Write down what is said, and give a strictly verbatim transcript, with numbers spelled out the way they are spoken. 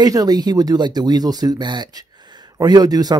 Occasionally, he would do like the Weasel suit match, or he'll do something.